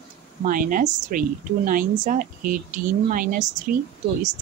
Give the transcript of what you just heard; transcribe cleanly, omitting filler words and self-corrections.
minus 3, 2 9 ज़ा 18 minus 3। तो इस।